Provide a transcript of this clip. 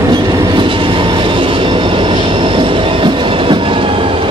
(no speech)